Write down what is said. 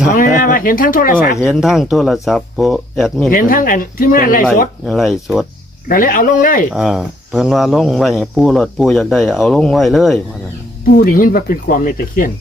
เอาง่ายๆว่าเห็นทั้งโทรศัพท์ เห็นทางโทรศัพท์พวกแอดมิน เห็นทั้งอันที่มาไลฟ์สด ไลฟ์สด ก็เลยเอาลงเลย เพิ่นว่าลงไว้ให้ปู่รถปู่อยากได้เอาลงไว้เลยว่าซั่น ปู่ได้ยินว่าเป็นความแม่ตะเคียน